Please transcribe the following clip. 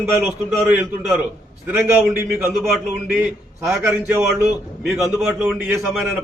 బాయ్లు వస్తుంటారు, వెళ్తుంటారు. స్థిరంగా ఉండి మీకు అందుబాటులో ఉండి సహకరించే వాళ్ళు, మీకు అందుబాటులో ఉండి ఏ సమయానైనా.